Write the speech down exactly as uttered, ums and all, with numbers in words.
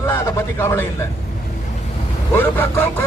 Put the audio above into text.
அதை பத்தி கவலை இல்லை. ஒரு பக்கம்.